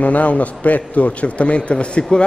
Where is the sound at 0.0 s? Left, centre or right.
Left.